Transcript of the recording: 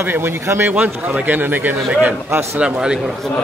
It. And when you come here once, you come again and again and again. Assalamu alaikum wa rahmatullah.